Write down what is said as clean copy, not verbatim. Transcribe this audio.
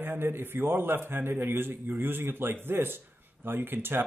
If you are left-handed and you're using it like this, you can tap.